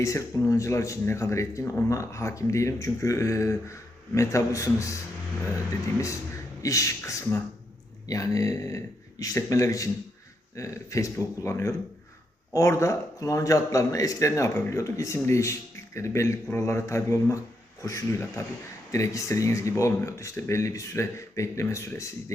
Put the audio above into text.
Bireysel kullanıcılar için ne kadar etkin ona hakim değilim. Çünkü Meta Business dediğimiz iş kısmı, yani işletmeler için Facebook kullanıyorum. Orada kullanıcı adlarını eskiden ne yapabiliyorduk? İsim değişiklikleri belli kurallara tabi olmak koşuluyla tabi direkt istediğiniz gibi olmuyordu. İşte belli bir süre bekleme süresi.